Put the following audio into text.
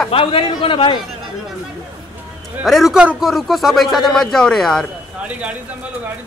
भाई उधर ही रुको ना भाई। अरे रुको रुको रुको, सब एक साथ मत जाओ रे यार। गाड़ी गाड़ी संभालो, गाड़ी।